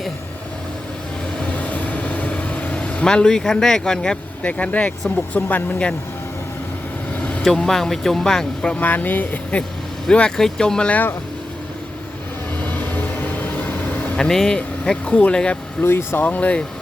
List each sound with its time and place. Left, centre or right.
1.4 s vehicle: centre
7.2 s vehicle: centre
7.4 s speech: centre; by 9.6 s left
10.1 s speech: centre
12.6 s vehicle: left
14.2 s speech: centre
15.8 s speech: left